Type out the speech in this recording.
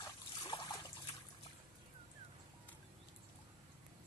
(no speech)